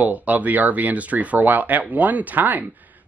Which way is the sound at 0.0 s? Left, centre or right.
Right.